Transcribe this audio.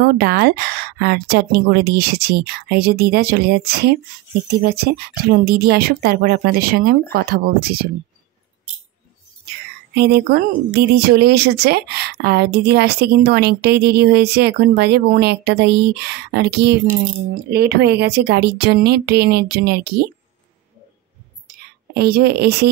ডাল আর চাটনি করে দিয়ে এসেছি। আর এই যে দিদা চলে যাচ্ছে, দেখতেই পাচ্ছেন। চলুন দিদি আসুক, তারপরে আপনাদের সঙ্গে আমি কথা বলছি। চলুন, এই দেখুন দিদি চলে এসেছে। আর দিদির আসতে কিন্তু অনেকটাই দেরি হয়েছে, এখন বাজে 12:45, তাই আর কি লেট হয়ে গেছে গাড়ির জন্যে, ট্রেনের জন্যে আর কি। এই যে এসেই।